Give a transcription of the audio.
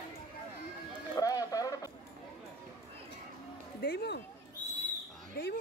ଦେଇମୁ।